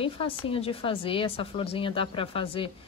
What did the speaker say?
Bem facinho de fazer, essa florzinha dá pra fazer.